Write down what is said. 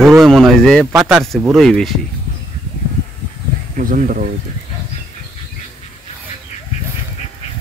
বড়ই মনে হয় যে পাতার চেয়ে বড়ই বেশি। ওজন ধরো।